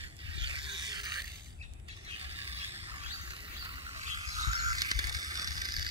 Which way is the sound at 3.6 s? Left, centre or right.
Centre.